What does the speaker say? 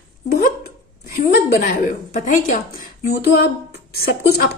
बहुत हिम्मत बनाए हुए हो। पता है क्या, यूं तो आप सब कुछ आपके।